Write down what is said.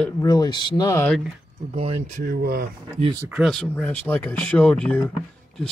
It really snug. We're going to use the crescent wrench like I showed you. Just